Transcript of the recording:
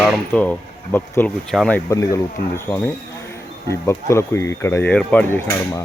రావడంతో భక్తులకు చాలా ఇబ్బంది కలుగుతుంది స్వామి. ఈ భక్తులకు ఇక్కడ ఏర్పాటు చేసినాడు మా.